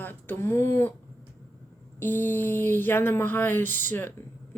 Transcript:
Тому і я намагаюсь.